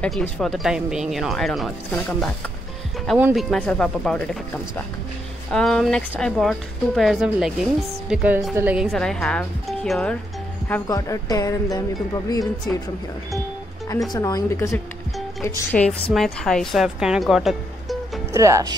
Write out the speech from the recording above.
At least for the time being, you know, I don't know if it's gonna come back. I won't beat myself up about it if it comes back. Next, I bought two pairs of leggings because the leggings that I have here have got a tear in them. You can probably even see it from here. And it's annoying because it chafes my thigh, so I've kind of got a rash.